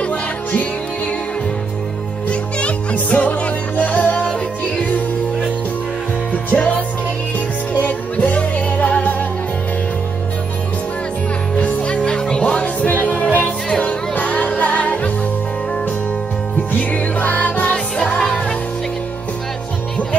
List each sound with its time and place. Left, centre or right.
0.0 s music: left
2.2 s music: left
6.5 s music: left
7.8 s music: left
11.5 s music: left
16.7 s music: left
17.6 s music: left